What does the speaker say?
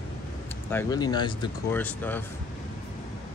Like really nice decor stuff.